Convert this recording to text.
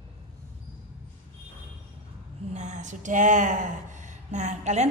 Nah, sudah. Nah, kalian